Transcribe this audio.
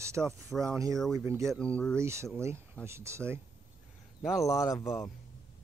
Stuff around here we've been getting recently, I should say. Not a lot of